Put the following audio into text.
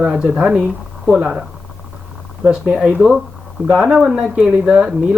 ರಾಜಧಾನಿ ಕೋಲಾರ. ಪ್ರಶ್ನೆ 5, ಗಾನವನ್ನು ಕೇಳಿದ ನೀಲ.